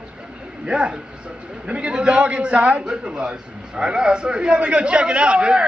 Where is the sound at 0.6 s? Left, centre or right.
Right.